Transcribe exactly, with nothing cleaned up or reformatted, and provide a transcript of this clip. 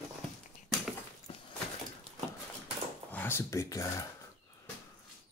Oh, that's a big, uh,